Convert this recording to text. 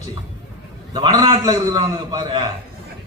இந்த வடநாட்டில் இருக்கிறவனுங்க பாரு.